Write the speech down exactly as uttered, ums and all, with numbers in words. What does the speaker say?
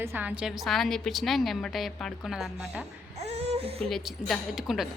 స్నానం చే స్నానం చేయించిన ఇంక ఎమ్మటే పడుకున్నది అనమాట. ఇప్పుడు లేచి దా ఎత్తుకుంటుంది.